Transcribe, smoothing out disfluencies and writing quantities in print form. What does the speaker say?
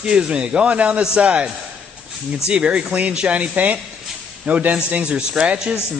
Excuse me, going down this side, you can see very clean, shiny paint. No dents, dings, or scratches.